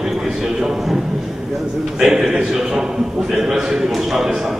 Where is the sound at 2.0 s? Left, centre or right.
Centre.